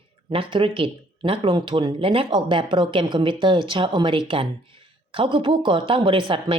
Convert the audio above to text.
นักธุรกิจ นักลงทุน และนักออกแบบโปรแกรมคอมพิวเตอร์ชาวอเมริกัน เขาคือผู้ก่อตั้งบริษัท